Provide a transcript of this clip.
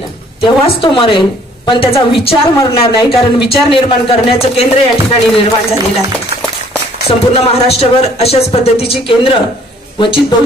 तेव्हाच तो मरेल, पण त्याचा विचार मरणार नाही, कारण विचार निर्माण करण्याचं केंद्र या ठिकाणी निर्माण झालेलं आहे. संपूर्ण महाराष्ट्रभर अशाच पद्धतीची केंद्र वंचित बहुजन.